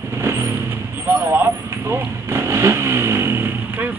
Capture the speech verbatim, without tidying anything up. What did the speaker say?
今のは。